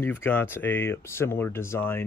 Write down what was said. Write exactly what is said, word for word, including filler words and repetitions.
You've got a similar design.